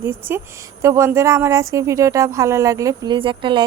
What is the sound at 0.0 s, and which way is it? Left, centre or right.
Speech, centre.